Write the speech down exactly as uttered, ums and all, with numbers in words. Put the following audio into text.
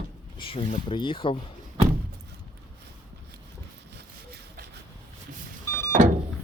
Щойно приїхав.